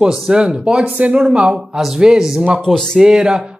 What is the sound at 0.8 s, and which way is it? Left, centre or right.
Speech, right.